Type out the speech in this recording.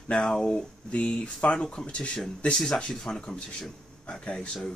Now, the final competition, this is actually the final competition. Okay, so